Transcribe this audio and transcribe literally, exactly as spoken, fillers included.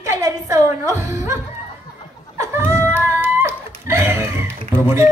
Cagliari sono. Veramente. Proponibile.